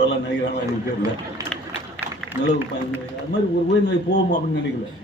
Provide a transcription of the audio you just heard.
நினைக்கிறாங்களா எனக்கு தெரியல. நிலவுக்கு பயணம் அது மாதிரி ஒரு உயர்நிலை போவோம் அப்படின்னு நினைக்கல.